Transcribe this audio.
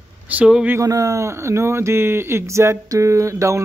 So we're gonna know the exact download.